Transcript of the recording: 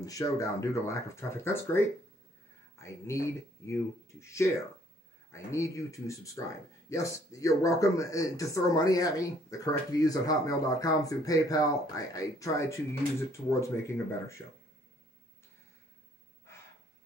The show down due to lack of traffic. That's great. I need you to share. I need you to subscribe. Yes, you're welcome to throw money at me. thecorrectviews@hotmail.com through PayPal. I try to use it towards making a better show.